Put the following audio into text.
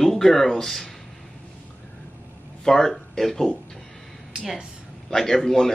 Do girls fart and poop? Yes. Like everyone